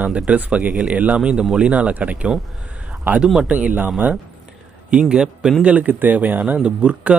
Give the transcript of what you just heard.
அந்த ட்ரெஸ் வகைகள் எல்லாமே இந்த மொலினால கிடைக்கும். அது மட்டும் இல்லாமல் இங்கே பெண்களுக்கு தேவையான இந்த புர்கா